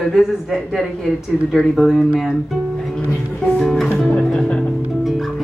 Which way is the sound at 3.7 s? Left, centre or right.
Centre.